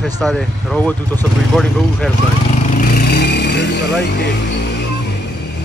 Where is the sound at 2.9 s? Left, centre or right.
Left.